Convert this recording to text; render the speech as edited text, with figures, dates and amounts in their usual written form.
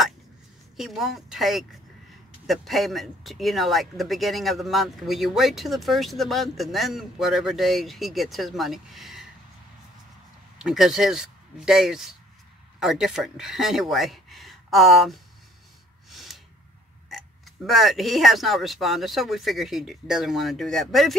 He won't take the payment, you know, like the beginning of the month. Will you wait till the first of the month and then whatever day he gets his money? Because his days are different anyway. But he has not responded, so we figure he doesn't want to do that. But if